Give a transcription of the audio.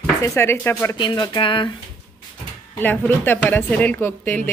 César está partiendo acá la fruta para hacer el cóctel de